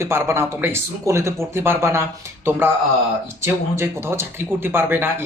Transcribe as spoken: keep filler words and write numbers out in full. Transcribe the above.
পারবা না, তোমরা স্কুল কলেজে পড়তে পারবা না, তোমরা ইচ্ছে অনুযায়ী কোথাও চাকরি করতে পারবে না।